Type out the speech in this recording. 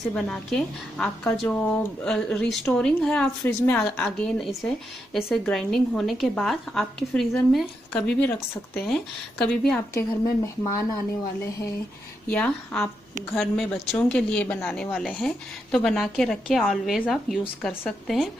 बना के आपका जो रिस्टोरिंग है, आप फ्रिज में अगेन इसे ऐसे ग्राइंडिंग होने के बाद आपके फ्रीज़र में कभी भी रख सकते हैं। कभी भी आपके घर में मेहमान आने वाले हैं या आप घर में बच्चों के लिए बनाने वाले हैं तो बना के रख के ऑलवेज आप यूज़ कर सकते हैं।